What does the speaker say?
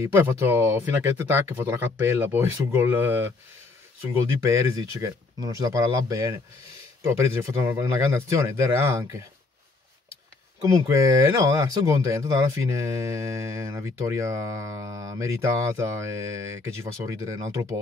Poi ha fatto fino a che tac, ha fatto la cappella poi sul gol di Perisic, che non è riuscito a pararla bene. Però Perisic ha fatto una grande azione, ed era anche. Comunque, no, sono contento, alla fine è una vittoria meritata e che ci fa sorridere un altro po'.